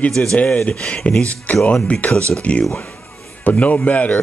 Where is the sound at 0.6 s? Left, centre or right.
Left.